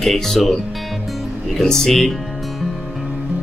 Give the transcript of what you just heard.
Okay, so you can see.